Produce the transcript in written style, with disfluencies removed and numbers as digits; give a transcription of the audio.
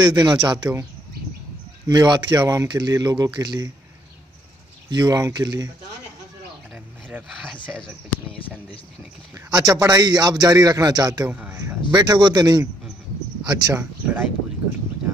देना चाहते हो मेवात की आवाम के लिए, लोगों के लिए, युवाओं के लिए? अरे मेरे पास ऐसा कुछ नहीं है संदेश देने के लिए। अच्छा, पढ़ाई आप जारी रखना चाहते हो? हाँ, बैठे हो तो नहीं? अच्छा, पढ़ाई पूरी करूँगा।